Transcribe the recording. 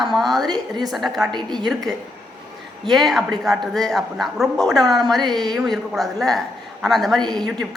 மாதிரி ரீசெண்டாக காட்டிக்கிட்டு இருக்குது. ஏன் அப்படி காட்டுது அப்படின்னா, ரொம்ப டவுனான மாதிரியும் இருக்கக்கூடாதுல்ல. ஆனால் அந்த மாதிரி யூடியூப்.